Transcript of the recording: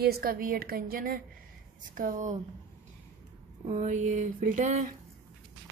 ये इसका V8 का इंजन है इसका वो, और ये फिल्टर है।